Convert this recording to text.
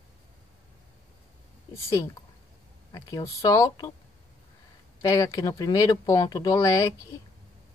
e 5. Aqui eu solto, pego aqui no primeiro ponto do leque.